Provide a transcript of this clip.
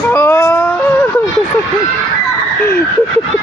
Oh!